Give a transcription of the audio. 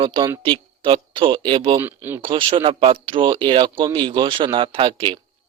গণতান্ত্রিক তথ্য এবং ঘোষণাপত্র এরকমই ঘোষণা থাকে।